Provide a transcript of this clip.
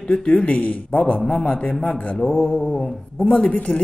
ꓔꓱꓹ ꓔꓱꓹ ꓡꓰ ꓐꓹ ꓐ ꓟꓸ ꓟ ꓔꓯ ꓟꓸ ꓖꓶˍ ꓡꓳ꓿ ꓖꓳ ꓟ ꓡꓰ ꓐꓰ ꓕꓲ